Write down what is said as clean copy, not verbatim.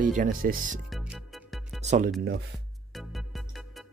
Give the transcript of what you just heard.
Genesis, solid enough.